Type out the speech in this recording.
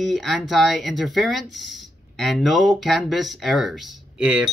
Anti-interference and no CAN bus errors. If